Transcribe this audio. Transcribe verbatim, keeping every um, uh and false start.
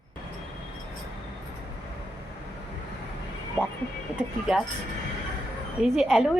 দেখো এটা কি গাছ, এই যে অ্যালো।